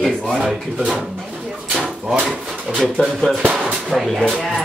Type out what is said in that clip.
Bye. Keep it. Thank you. Bye. Okay, 10 past. Probably.